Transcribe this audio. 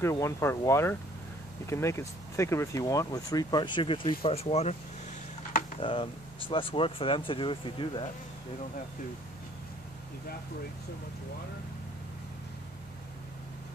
1 part water. You can make it thicker if you want with 3 parts sugar, 3 parts water. It's less work for them to do if you do that. They don't have to evaporate so much water.